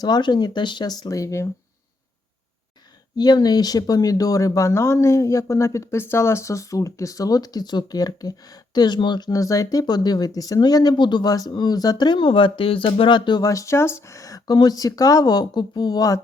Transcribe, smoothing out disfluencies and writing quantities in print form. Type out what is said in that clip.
Зважені та щасливі. Є в неї ще помідори, банани, як вона підписала, сосульки, солодкі цукерки. Теж можна зайти, подивитися. Ну, я не буду вас затримувати, забирати у вас час. Кому цікаво купувати.